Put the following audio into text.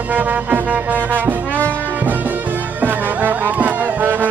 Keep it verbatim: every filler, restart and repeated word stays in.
(no speech)